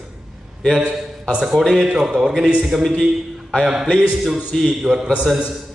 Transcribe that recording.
Yet, as a coordinator of the organizing committee, I am pleased to see your presence.